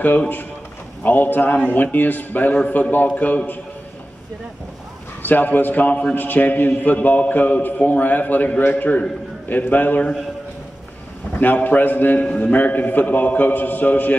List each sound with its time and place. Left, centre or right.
1.0 s a man's voice: left
5.2 s a man's voice: left
11.3 s a man's voice: left